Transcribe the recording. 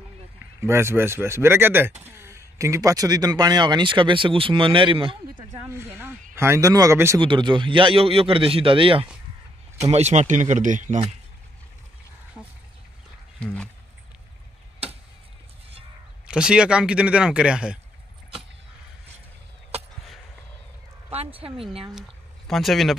बस, बस, बस। मेरा कहता है, क्योंकि पाछे तो इतना पानी आओगा नहीं इसका, बेशक उसमें नहरी में। भी तो जाम गए ना। हाँ, इन दोनों का बेशक उतर जो। या यो कर दे सीधा दे या। तो मैं इस माटी ने कर दे ना। कसी का काम कितने दिन हम करया है? 5-6 महीने में। 5-6 महीने।